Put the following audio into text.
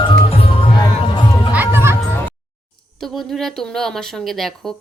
তো বন্ধুরা, তোমরাও আমার সঙ্গে দেখো।